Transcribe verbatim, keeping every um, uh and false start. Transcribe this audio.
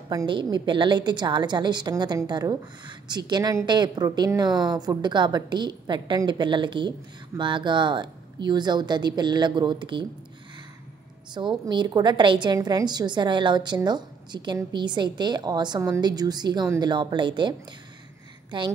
చెప్పండి. మీ పిల్లలైతే చాలా చాలా ఇష్టంగా తింటారు. చికెన్ అంటే ప్రోటీన్ ఫుడ్ కాబట్టి పెట్టండి పిల్లలకి, బాగా యూజ్ అవుతుంది పిల్లల గ్రోత్కి. సో మీరు కూడా ట్రై చేయండి ఫ్రెండ్స్. చూసారా ఎలా వచ్చిందో చికెన్ పీస్ అయితే ఆసమ్ ఉంది, జ్యూసీగా ఉంది లోపలైతే. Thank.